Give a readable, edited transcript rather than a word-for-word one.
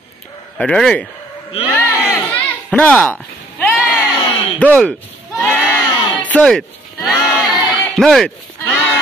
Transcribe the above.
Ready? 하나, 둘, 셋, 넷.